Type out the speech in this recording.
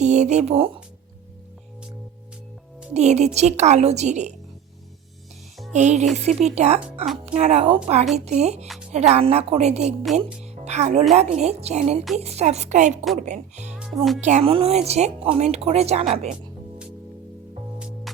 দিয়ে দিচ্ছি কালো জিরে। এই রেসিপিটা আপনারাও বাড়িতে রান্না করে দেখবেন। ভালো লাগলে চ্যানেলটি সাবস্ক্রাইব করবেন এবং কেমন হয়েছে কমেন্ট করে জানাবেন।